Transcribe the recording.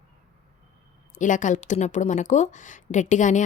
ఇలా కలుపుతున్నప్పుడు మనకు గట్టిగానే.